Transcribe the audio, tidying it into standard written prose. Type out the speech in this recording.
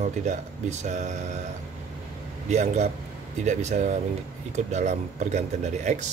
tidak bisa dianggap, tidak bisa ikut dalam pergantian dari X.